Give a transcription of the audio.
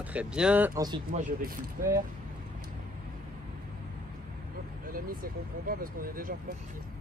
Très bien. Ensuite, moi, je récupère. La miss, elle comprend pas parce qu'on est déjà reparti.